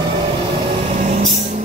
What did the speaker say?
(no speech)